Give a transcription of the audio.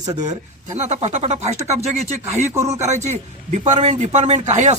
सदर त्यांना आता पटापटा फास्ट कब्जा घ्यायचे, काही करून करायची, डिपार्टमेंट डिपार्टमेंट काही असो.